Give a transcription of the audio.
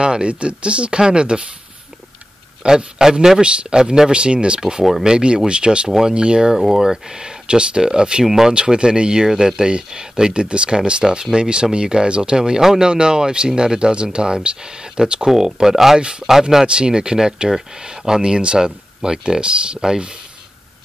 This is kind of the I've never seen this before. Maybe it was just 1 year or just a few months within a year that they did this kind of stuff. Maybe some of you guys will tell me, oh no, I've seen that a dozen times. That's cool. But I've not seen a connector on the inside like this. I've